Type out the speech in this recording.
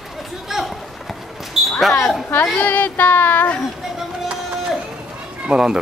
あ、外れた。まあなんだ。